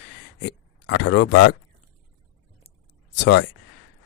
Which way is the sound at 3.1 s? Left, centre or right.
Left.